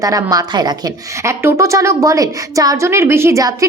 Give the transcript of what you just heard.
তারা মাথায় রাখেন। এক টোটো চালক বলেন, চারজনের বেশি যাত্রী।